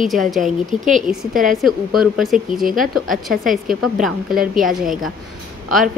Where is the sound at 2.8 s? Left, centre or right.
Centre.